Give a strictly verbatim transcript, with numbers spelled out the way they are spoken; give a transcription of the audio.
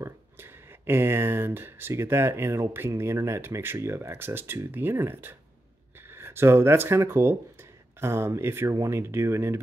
And so you get that, and it'll ping the internet to make sure you have access to the internet. So that's kinda cool. Um, if you're wanting to do an individual.